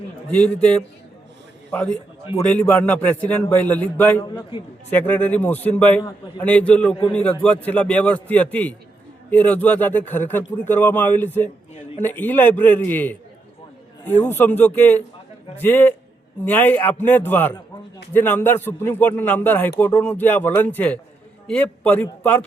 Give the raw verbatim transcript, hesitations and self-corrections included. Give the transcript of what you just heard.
જે રીતે પાવી- બોડેલી બારના પ્રેસિડેન્ટ ભાઈ લલિતભાઈ, સેક્રેટરી મોહસિનભાઈ અને એ જે લોકોની રજૂઆત છેલ્લા બે વર્ષથી હતી, એ રજૂઆત આજે ખરેખર પૂરી કરવામાં આવેલી છે. અને ઈ લાઇબ્રેરીએ એવું સમજો કે જે ન્યાય આપને દ્વાર, જે નામદાર સુપ્રીમ કોર્ટના, નામદાર હાઈકોર્ટોનું જે આ વલણ છે એ પરિપાર.